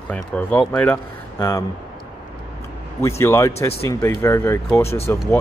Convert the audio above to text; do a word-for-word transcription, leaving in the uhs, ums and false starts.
Clamp or a voltmeter. Um, with your load testing, be very, very cautious of what